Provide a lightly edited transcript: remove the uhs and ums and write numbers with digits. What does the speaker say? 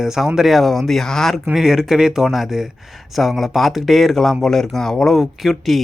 சௌந்தர்யாவை வந்து யாருக்குமே வெறுக்கவே தோணாது. ஸோ அவங்கள பார்த்துக்கிட்டே இருக்கலாம் போல் இருக்கும். அவ்வளோ க்யூட்டி.